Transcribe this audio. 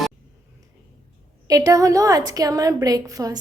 এটা হলো আজকে আমার ব্রেকফাস্ট।